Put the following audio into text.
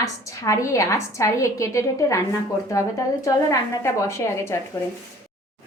আঁশ ছাড়িয়ে কেটে টেটে রান্না করতে হবে। তাহলে চলো রান্নাটা বসে আগে চট করে।